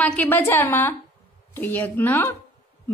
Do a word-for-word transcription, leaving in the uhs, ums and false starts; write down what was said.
કે બજારમાં? તો યજ્ઞ.